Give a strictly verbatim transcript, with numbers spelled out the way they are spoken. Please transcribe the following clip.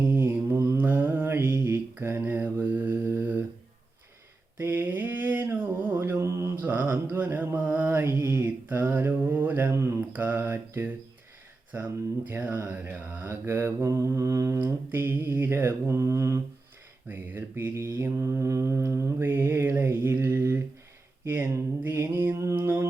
മുന്നാഴിക്കനവ്. തേനോലും സാന്ത്വനമായി താലോലം കാറ്റ്, സന്ധ്യാരാഗവും തീരവും വേർപിരിയും വേളയിൽ എന്തിനിന്നും.